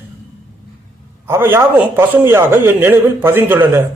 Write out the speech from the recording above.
அவை யாவும் பசுமையாக என் நினைவில் பதிந்துள்ளன.